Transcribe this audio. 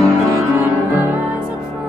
You can rise up from.